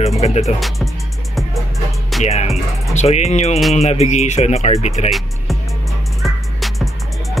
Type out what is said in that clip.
Maganda to. Yan. So, yan yung navigation na Carbit Ride.